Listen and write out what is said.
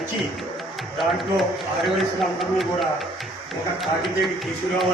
దాంట్లో ఆర్యవైశ్యులందరినీ కూడా ఒక తాటితేటి తీసుకురావాలి.